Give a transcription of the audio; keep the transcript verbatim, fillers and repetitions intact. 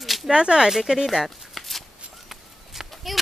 That's alright, they could eat that.